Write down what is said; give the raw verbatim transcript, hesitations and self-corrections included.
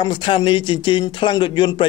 ស្ថានីយ៍ជីងជីងថ្លឹងរថយន្ត។